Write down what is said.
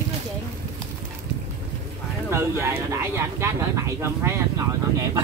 Anh Tư về là đãi cho anh cá cỡ này không thấy anh ngồi tội nghiệp.